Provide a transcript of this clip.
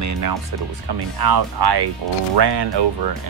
They announced that it was coming out. I ran over